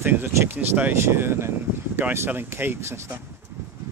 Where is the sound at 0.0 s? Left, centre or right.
Right.